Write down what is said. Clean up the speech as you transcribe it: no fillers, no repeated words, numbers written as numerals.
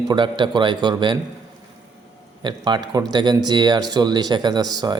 প্রোডাক্টটা ক্রয় করবেন। এর পার্ট কোড দেখেন JR 40 1006।